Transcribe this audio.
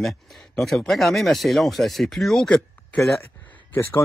Donc, ça vous prend quand même assez long. C'est plus haut que ce qu'on